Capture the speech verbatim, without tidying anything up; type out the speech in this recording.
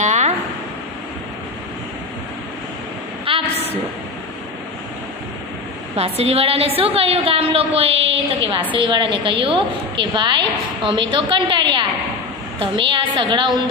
આપશું. વાંસળીવાળાને શું કહ્યું ગામ લોકોએ? તો કે વાંસળીવાળાને કહ્યું કે ભાઈ, અમે તો કંટાળ્યા, તમે આ સઘળા ઉંદર.